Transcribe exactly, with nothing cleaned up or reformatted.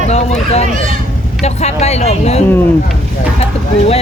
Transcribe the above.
ลองมือก่อน เจ้าคัดใบหลอกนึง อืม คัดตะปูไว้.